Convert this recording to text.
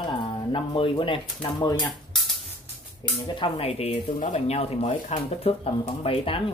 Là 50 của anh em, 50 nha. Thì những cái thân này thì tương đối bằng nhau, thì mỗi thân kích thước tầm khoảng 7 8.